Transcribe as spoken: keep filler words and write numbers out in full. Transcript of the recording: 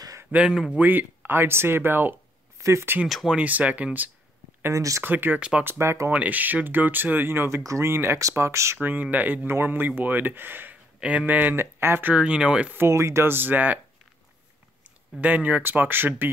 Then wait, I'd say about fifteen twenty seconds, and then just click your Xbox back on. It should go to, you know, the green Xbox screen that it normally would. And then after, you know, it fully does that, then your Xbox should be